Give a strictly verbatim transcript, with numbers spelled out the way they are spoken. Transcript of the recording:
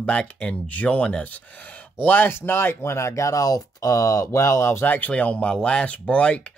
Back and join us. Last night when I got off, uh, well, I was actually on my last break.